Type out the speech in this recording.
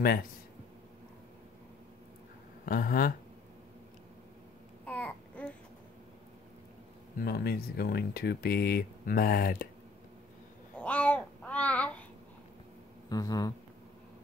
Mess. Uh-huh. Mommy's going to be mad. Mm-hmm.